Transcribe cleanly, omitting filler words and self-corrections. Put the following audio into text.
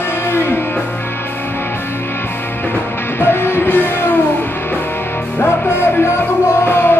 Hey, you, out there beyond the wall.